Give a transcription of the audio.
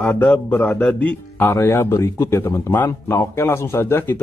berada di area berikut ya teman-teman. Nah oke, langsung saja kita